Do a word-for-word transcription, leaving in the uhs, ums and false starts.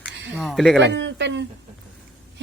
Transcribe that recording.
เป็นเลขอะไร เป็นเป็น